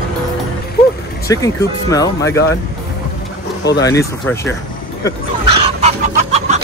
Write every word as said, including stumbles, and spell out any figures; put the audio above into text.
Whew. Chicken coop smell, my God. Hold on, I need some fresh air.